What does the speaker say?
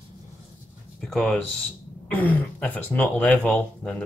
Because if it's not level, then the